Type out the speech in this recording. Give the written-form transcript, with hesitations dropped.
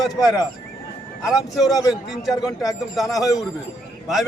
পায়রা আরামসে ওড়াবেন 3-4 ঘন্টা, একদম দানা হয়ে উড়বে ভাই।